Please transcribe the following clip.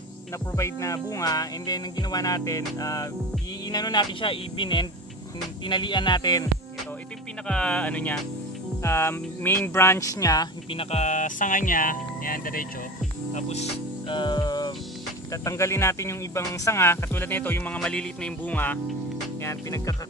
Na-provide na bunga, and then ang ginawa natin, inano natin siya, i-binend, tinalian natin. Ito yung pinaka ano niya, main branch niya, yung pinaka sanga niya, ayan, diretso. Tapos tatanggalin natin yung ibang sanga, katulad nito, yung mga maliliit na yung bunga. Ayan,